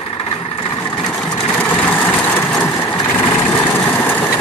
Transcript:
(no speech)